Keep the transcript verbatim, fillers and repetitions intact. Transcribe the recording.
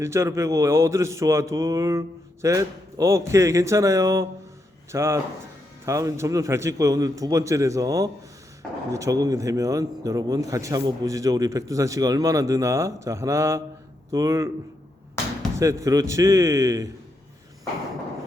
일자로 빼고 어드레스 좋아. 둘, 셋. 오케이, 괜찮아요. 자, 다음은 점점 잘 찍고요. 오늘 두 번째라서 이제 적응이 되면 여러분 같이 한번 보시죠. 우리 백두산 씨가 얼마나 느나. 자, 하나, 둘, 셋. 그렇지.